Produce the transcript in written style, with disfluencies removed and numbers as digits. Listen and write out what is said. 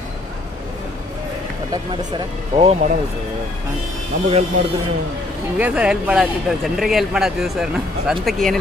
Contact ಮಾಡಿ sir. ಓ, ಮಾಡೋಣ sir. ನಮಗೆ ಹೆಲ್ಪ್ ಮಾಡಿದ್ರಿ ನೀವು. ನಿಮಗೆ ಸರ್ ಹೆಲ್ಪ್ ಮಾಡತ್ತಿದ್ದೆ, ಜನರಿಗೆ ಹೆಲ್ಪ್ ಮಾಡತ್ತಿದ್ವಿ ಸರ್ ನಾವು, ಸ್ವಂತಕ್ಕೆ ಏನಿಲ್ಲ.